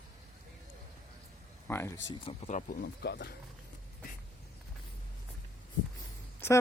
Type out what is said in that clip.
Майже всі вікна потрапили нам в кадр. Це